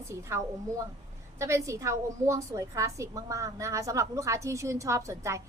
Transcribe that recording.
สีเทาอมม่วง จะเป็นสีเทาอมม่วงสวยคลาสสิกมากๆนะคะสำหรับคุณลูกค้าที่ชื่นชอบสนใจ